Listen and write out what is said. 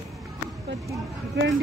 कति।